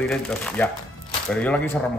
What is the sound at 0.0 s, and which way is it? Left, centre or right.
A man's voice, centre.